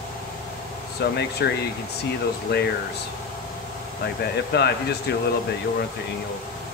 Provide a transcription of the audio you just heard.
So make sure you can see those layers like that. If not, if you just do a little bit, you'll run through and you'll